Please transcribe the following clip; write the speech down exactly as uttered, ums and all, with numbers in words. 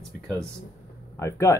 It's because I've got